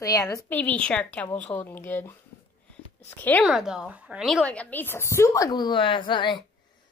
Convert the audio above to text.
So yeah, this baby shark table's holding good. This camera though, I need like a piece of super glue or something.